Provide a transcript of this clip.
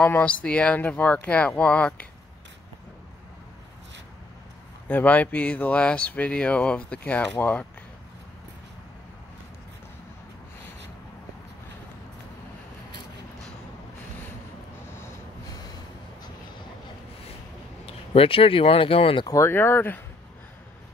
Almost the end of our catwalk. It might be the last video of the catwalk. Richard, you want to go in the courtyard?